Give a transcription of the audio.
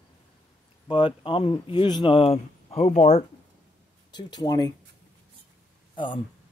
But I'm using a Hobart 220.